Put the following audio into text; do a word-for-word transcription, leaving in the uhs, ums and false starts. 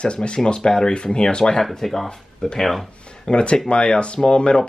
Access my C MOS battery from here, so I have to take off the panel. I'm gonna take my uh, small metal